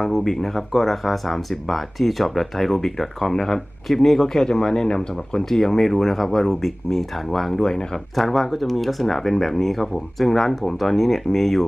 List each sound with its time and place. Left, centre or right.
0.0 s speech: centre
5.5 s speech: centre